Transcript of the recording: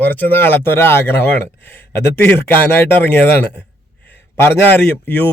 കുറച്ച് നാളത്തെ ഒരു ആഗ്രഹമാണ്, അത് തീർക്കാനായിട്ട് ഇറങ്ങിയതാണ്. പറഞ്ഞറിയും.